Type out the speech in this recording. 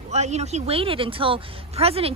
He waited until President